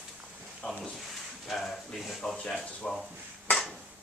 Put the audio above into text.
And leading the project as well.